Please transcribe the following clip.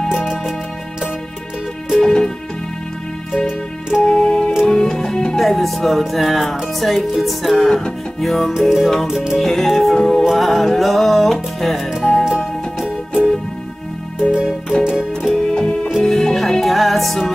Baby, slow down, take your time. You and me gon' be here for a while, okay? I got some.